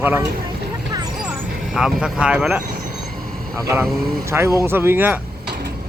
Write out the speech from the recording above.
กำลัง ทำทักทายมาแล้ว กำลังใช้วงสวิงฮะ